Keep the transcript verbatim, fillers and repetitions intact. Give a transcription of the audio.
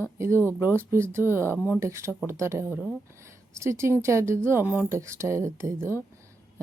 ಇದು blouse ಪೀಸ್ದು amount extra ಕೊಡ್ತಾರೆ ಅವರು. ಸ್ಟಿಚಿಂಗ್ ಚಾರ್ಜದ್ದು ಅಮೌಂಟ್ ಎಕ್ಸ್ಟ್ರಾ ಇರುತ್ತೆ ಇದು.